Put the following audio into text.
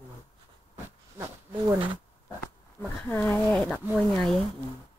14មួយខែ11ថ្ងៃឯង។